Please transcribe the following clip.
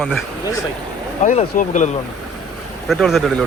வந்து அதில் சோப்பு கலரில் ஒன்று பெட்ரோல் செட்.